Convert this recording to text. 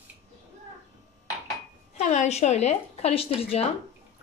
Hemen şöyle karıştıracağım.